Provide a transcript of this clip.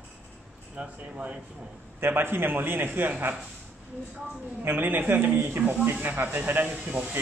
แล้ว save ไว้ที่ไหน แต่ไปที่ memory ในเครื่องครับ memory ในเครื่องจะมี 16 จิกนะครับ จะใช้ได้ 16 จิก.